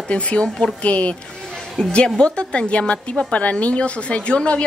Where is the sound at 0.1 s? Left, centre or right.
Left.